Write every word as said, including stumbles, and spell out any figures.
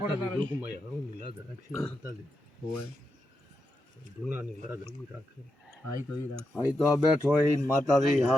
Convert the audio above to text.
જોગમાયા હવની લાજ રાખશે માતાજી. હોય. ધૂણાની લાજ હવી રાખે. હા, તો ઈ રાખ. અહીં તો આ બેઠો એ માતાજી.